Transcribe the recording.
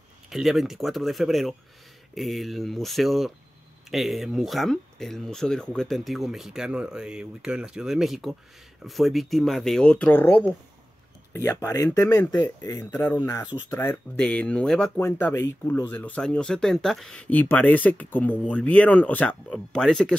El día 24 de febrero, el Museo Mujam, el Museo del Juguete Antiguo Mexicano, ubicado en la Ciudad de México, fue víctima de otro robo. Y aparentemente entraron a sustraer de nueva cuenta vehículos de los años 70 y parece que como volvieron, o sea, parece que es